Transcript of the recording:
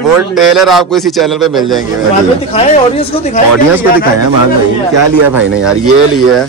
वो टेलर आपको इसी चैनल पे मिल जाएंगे। दिखाएं ऑडियंस को, दिखाएं। ऑडियंस को दिखाया भाई, क्या लिया भाई ने यार, ये लिया है।